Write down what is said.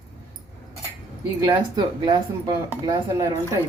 ఈ గ్లాస్తో గ్లాసున్నర ఉంటే.